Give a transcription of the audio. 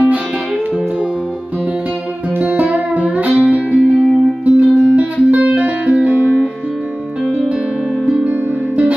(no speech)